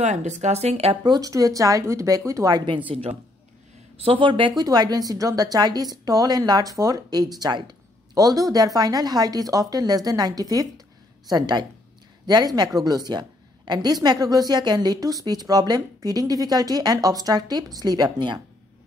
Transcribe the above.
I am discussing approach to a child with Beckwith-Wiedemann syndrome. So for Beckwith-Wiedemann syndrome, the child is tall and large for age child, although their final height is often less than 95th centile. There is macroglossia, and this macroglossia can lead to speech problem, feeding difficulty and obstructive sleep apnea.